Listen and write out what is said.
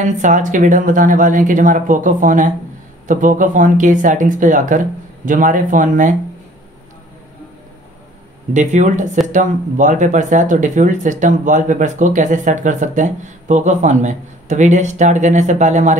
Friends, आज के video में बताने वाले हैं कि जो हमारा पोको फ़ोन है, तो पोको फ़ोन की सेटिंग्स पे जाकर जो हमारे फ़ोन में default system wallpapers है, तो default system wallpapers को कैसे सेट कर सकते हैं पोको फ़ोन में। तो वीडियो स्टार्ट करने से पहले हमारे